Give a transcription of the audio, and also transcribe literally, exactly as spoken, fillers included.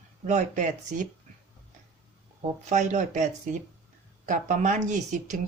ร้อยแปดสิบ อบไฟร้อยแปดสิบกับประมาณ ยี่สิบถึง